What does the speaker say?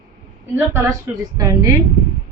ఇందులో కలర్స్ చూపిస్తానండి.